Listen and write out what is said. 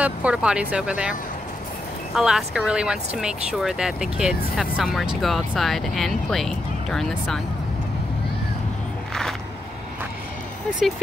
The porta potties over there. Alaska really wants to make sure that the kids have somewhere to go outside and play during the sun. I see.